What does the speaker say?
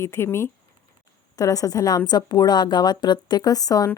इथे मी. तर असा झाला आमचा पोळा. गावात प्रत्येकच सण.